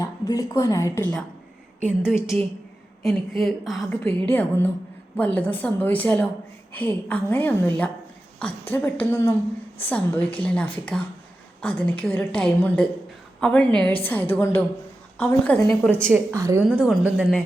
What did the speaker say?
വിളിക്കുവാനായിട്ടില്ല. എന്തു പറ്റി? എനിക്ക് ആകെ പേടിയാകുന്നു. വല്ലതും സംഭവിച്ചാലോ? ഹേയ്, അങ്ങനെയൊന്നുമില്ല. അത്ര പെട്ടെന്നൊന്നും സംഭവിക്കില്ല നാഫിക്ക. അതിനൊക്കെ ഒരു ടൈമുണ്ട്. അവൾ നേഴ്സായതുകൊണ്ടും അവൾക്കതിനെക്കുറിച്ച് അറിയുന്നത് കൊണ്ടും തന്നെ.